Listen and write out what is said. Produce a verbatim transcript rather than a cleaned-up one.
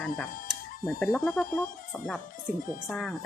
แบบเหมือนเป็นล็อกล็อกล็อกล็อกสำหรับสิ่งปลูกสร้าง